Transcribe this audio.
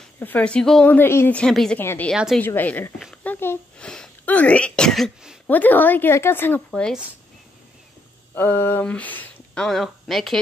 First, you go on there eating 10 pieces of candy. I'll take you later. Okay. What did I get? I got second place. I don't know. Med kit.